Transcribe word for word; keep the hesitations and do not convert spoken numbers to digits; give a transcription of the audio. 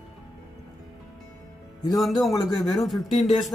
இது வந்து உங்களுக்கு வெறும் ஃபிஃப்டீன் டேஸ்.